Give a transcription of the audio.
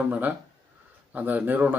என அந்த நிறுவன.